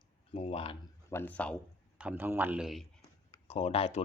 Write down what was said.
เมื่อวานวันเสาร์ทำทั้งวันเลย ก็ได้ตัว